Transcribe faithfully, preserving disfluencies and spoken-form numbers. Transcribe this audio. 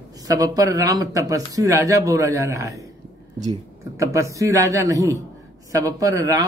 सब पर राम तपस्वी राजा बोला जा रहा है। जी। तो तपस्वी राजा नहीं, सब पर राम।